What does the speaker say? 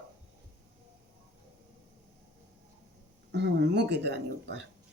મૂકી દો આની ઉપર.